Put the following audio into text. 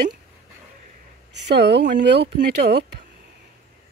So when we open it up,